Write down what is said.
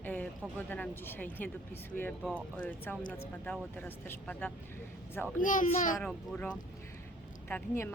Pogoda nam dzisiaj nie dopisuje, bo całą noc padało, teraz też pada. Za oknem jest szaro, buro. Tak, nie ma.